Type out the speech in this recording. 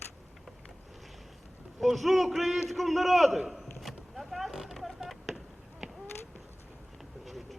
Служу українському народу! Наказу департаменту.